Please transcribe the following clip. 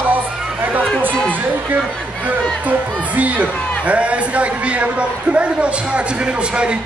Af. En dat kost hem zeker de top 4. Even kijken, wie hebben we dan? Konijnenbelt schaart zich inmiddels bij die.